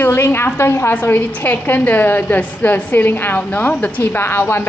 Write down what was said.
Sealing after he has already taken the ceiling out, no, the T-bar out one.